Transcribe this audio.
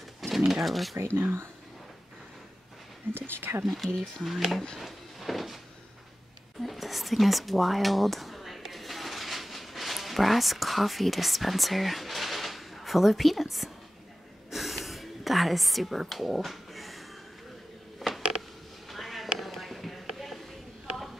I don't need artwork right now. Vintage cabinet 85. This thing is wild. Brass coffee dispenser full of peanuts. That is super cool.